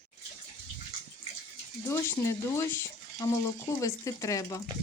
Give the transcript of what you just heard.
Дощ не дощ, а молоко везти треба.